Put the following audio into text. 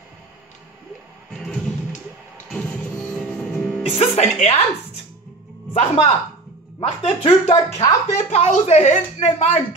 Ist das dein Ernst? Sag mal, macht der Typ da Kaffeepause hinten in meinem